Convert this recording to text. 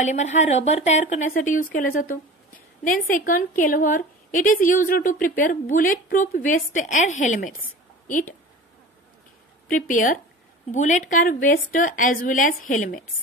Polymer हा rubber तयार करण्यासाठी use केला जातो. Then second, Kevlar. It is used to prepare bullet proof vest and helmets. It prepare bullet car vest as well as helmets.